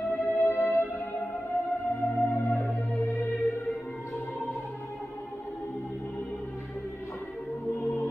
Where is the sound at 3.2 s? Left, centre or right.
Left.